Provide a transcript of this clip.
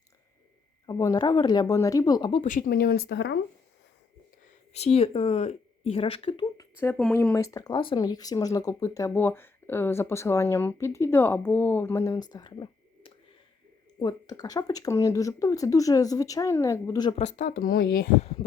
Або на Ravelry, або на Ribble, або пишіть мені в Інстаграм. Всі іграшки тут, це по моїм майстер-класам, їх всі можна купити або за посиланням під відео, або в мене в Інстаграмі. От така шапочка мені дуже подобається, дуже звичайна, якби дуже проста, тому її.